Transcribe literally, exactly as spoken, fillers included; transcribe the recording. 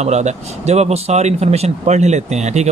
मुराद है। जब आप वो सारी इन्फॉर्मेशन पढ़ लेते हैं, ठीक है।